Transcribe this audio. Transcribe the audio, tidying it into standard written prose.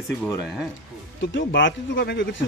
हो रहे हैं। तो क्यों बात ही तो करने।